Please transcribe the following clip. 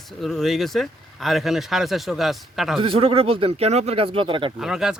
রয়ে গেছে, আর এখানে 450 গাছ কাটা। যদি ছোট করে বলতেন কেন আপনার গাছগুলো তারা কাটলো? আমার গাছ।